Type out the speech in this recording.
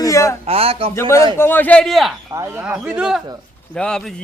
હા, complete. જબરદસ્ત કોમ આવશે આઈડિયા. હા, એ તો કીધું? જાઓ આપણે.